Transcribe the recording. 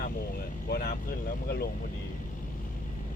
5 โมงเลยพอน้ำขึ้นแล้วมันก็ลงพอดี